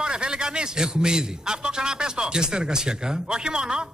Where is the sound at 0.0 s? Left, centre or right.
Right.